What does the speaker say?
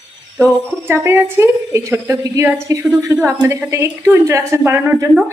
তো খুব চাপে আছি। এই ছোট্ট ভিডিও আজকে শুধু শুধু আপনাদের সাথে একটু ইন্টারাকশন বাড়ানোর জন্য।